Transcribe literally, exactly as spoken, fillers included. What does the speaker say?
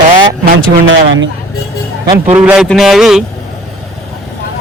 ఏ, మంచిగా ఉన్నాయి అవన్నీ, కానీ పురుగులు అవుతున్నాయి అవి.